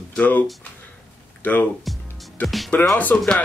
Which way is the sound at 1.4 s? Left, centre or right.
Left.